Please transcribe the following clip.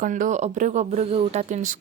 ಒಬ್ರಿಗೊಬ್ರಿಗೆ ಊಟ.